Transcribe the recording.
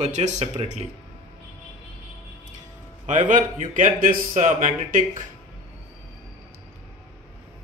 Purchase separately. However, you get this magnetic.